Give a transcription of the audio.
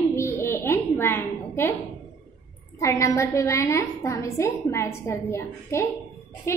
VAN van. Okay, third number पे van है तो हम इसे मैच कर दिया। ओके, फिर।